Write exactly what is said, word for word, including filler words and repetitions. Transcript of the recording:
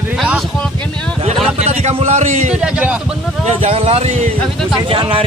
Ayo sekolah kene ah. Ya kenapa tadi kamu lari? Itu diajak itu bener. Ya jangan lari. Itu jangan lari.